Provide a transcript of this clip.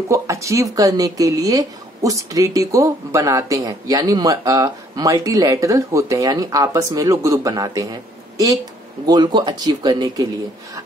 को अचीव करने के लिए उस ट्रीटी को बनाते हैं, यानी मल्टीलैटरल होते हैं, यानी आपस में लोग ग्रुप बनाते हैं एक गोल को अचीव करने के लिए।